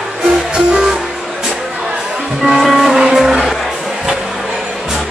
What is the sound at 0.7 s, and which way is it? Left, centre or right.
Music, centre.